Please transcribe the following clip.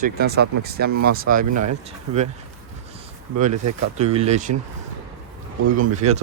Gerçekten satmak isteyen bir mal sahibine ait ve böyle tek katlı bir villa için uygun bir fiyatı.